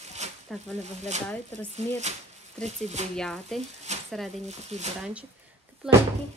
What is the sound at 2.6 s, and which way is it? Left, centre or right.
Speech, right.